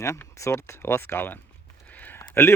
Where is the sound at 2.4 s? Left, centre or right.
Left.